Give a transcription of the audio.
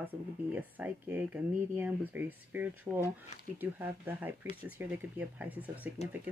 Possibly be a psychic, a medium who's very spiritual. We do have the High Priestess here. There could be a Pisces of significance.